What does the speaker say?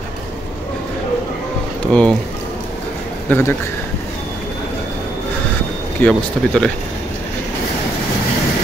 তো দেখা যাক কি অবস্থা ভিতরে।